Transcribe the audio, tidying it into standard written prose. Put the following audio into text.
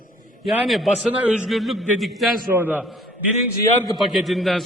Yani basına özgürlük dedikten sonra birinci yargı paketinden